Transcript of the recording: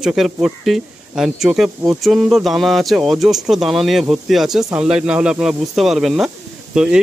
চোখের পট্টি অ্যান্ড চোখে প্রচণ্ড দানা আছে, অজস্র দানা নিয়ে ভর্তি আছে। সানলাইট না হলে আপনারা বুঝতে পারবেন না। তো এই